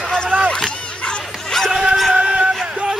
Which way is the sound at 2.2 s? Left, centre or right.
Right.